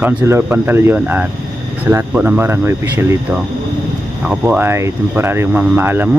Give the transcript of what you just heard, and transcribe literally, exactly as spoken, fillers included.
Councilor Pantaleon at sa lahat po ng barangay official dito. Ako po ay temporaryong mamamaalam.